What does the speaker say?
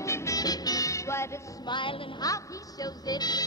What a smile and how he shows it.